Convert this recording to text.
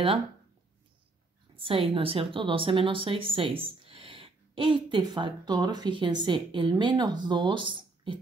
6, ¿no es cierto? 12 menos 6, 6. Este factor, fíjense, el menos 2.